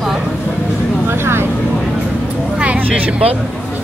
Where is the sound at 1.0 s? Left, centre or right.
Right.